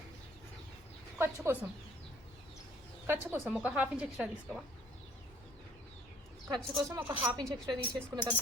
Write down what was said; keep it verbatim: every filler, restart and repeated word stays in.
ఖర్చు కోసం ఖర్చు కోసం ఒక half inch extra తీసుకోవా. ఖర్చు కోసం ఒక half inch extra తీసేసుకున్న తర్వాత.